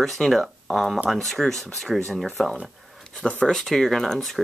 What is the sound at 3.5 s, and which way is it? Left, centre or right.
Speech, centre.